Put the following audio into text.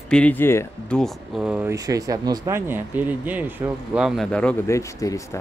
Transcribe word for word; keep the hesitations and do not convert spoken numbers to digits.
Впереди двух, э, еще есть одно здание, впереди еще главная дорога Д четыреста.